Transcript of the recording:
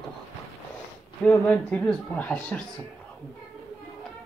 Тэгээ мань тэрнээс бүр халширсан.